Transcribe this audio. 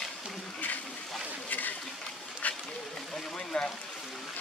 ហើយមួយណា។